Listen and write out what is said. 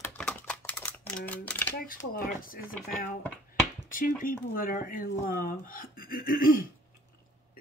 Sexual Arts is about two people that are in love.